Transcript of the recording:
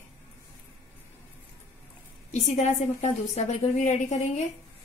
इसी तरह से हम अपना दूसरा बर्गर भी रेडी करेंगे।